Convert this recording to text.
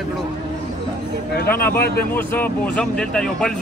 کړو. دا نه بعد به مو زه بوزم دلته یو بل.